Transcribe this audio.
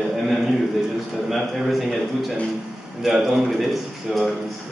MMU. They just map everything at boot and they are done with it. So it's